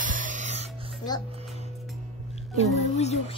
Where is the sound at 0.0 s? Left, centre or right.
Centre.